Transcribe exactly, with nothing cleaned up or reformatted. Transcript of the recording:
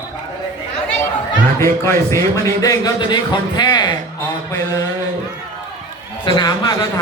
มาที่ก้อยสีมณีเด้งครับตัวนี้ของแท้ออกไปเลย สนามมาตรฐาน